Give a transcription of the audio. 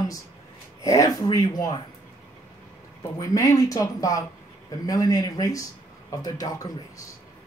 Everyone. But we're mainly talking about the melanated race of the darker race.